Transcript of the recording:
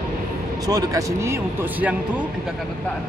So dekat sini untuk siang tu kita akan letak.